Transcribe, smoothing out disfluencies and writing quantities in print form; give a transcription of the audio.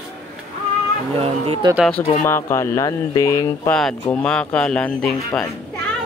Ayan, dito tayo sa Gumaca Landing Pad. Gumaca Landing Pad.